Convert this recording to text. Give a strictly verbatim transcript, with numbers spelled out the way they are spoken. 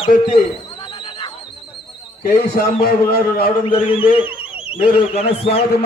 అభ్యర్థి కె శ్యాంబాబు గారు రావడం జరిగింది. మీరు ఘన స్వాగతం.